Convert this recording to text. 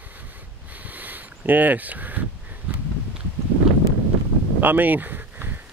Yes. I mean,